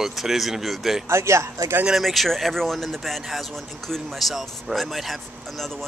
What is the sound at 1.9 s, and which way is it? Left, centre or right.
Speech, centre.